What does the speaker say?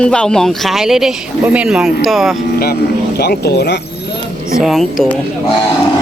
เว้าหมองขายเลยเด้บ่แม่นหมองต่อ ครับสองตัวเนาะ สองตัว